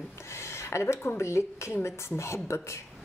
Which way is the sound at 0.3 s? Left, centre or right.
Left.